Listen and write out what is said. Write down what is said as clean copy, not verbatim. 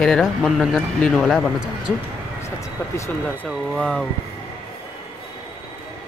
हेरेर मनोरञ्जन लिनुहोला भन्न चाहन्छु। साँच्चै कति सुन्दर छ, वाउ।